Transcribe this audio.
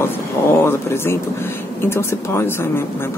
Rosa, por exemplo, então você pode usar uma